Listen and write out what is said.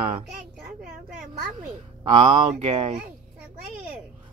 Mommy. Ok.